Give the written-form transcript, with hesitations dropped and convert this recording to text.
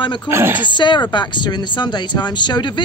According to Sarah Baxter in the Sunday Times, showed a